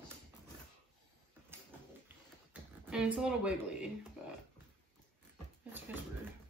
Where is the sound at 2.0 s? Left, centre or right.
Centre.